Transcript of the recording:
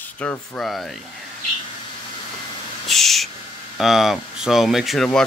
Stir fry. Shh. So make sure to watch.